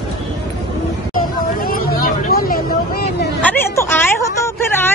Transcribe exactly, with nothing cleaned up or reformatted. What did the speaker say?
अरे तो आए हो तो फिर आए।